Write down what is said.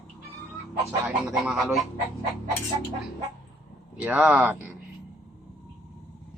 Sahain natin mga kaloy. Yan.